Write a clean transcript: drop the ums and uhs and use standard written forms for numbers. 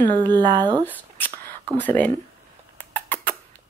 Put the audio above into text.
En los lados, ¿cómo se ven?